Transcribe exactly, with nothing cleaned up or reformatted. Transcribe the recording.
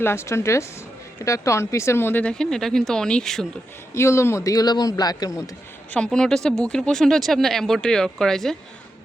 Last one dress, এটা একটা one পিসের মধ্যে দেখেন, এটা কিন্তু অনেক সুন্দর, ইয়েলোর মধ্যে, ইয়েলো এবং ব্ল্যাকের মধ্যে। সম্পূর্ণটা হচ্ছে বুকের পোর্শনটা হচ্ছে আপনার এমব্রয়ডারি ওয়ার্ক করা যায়।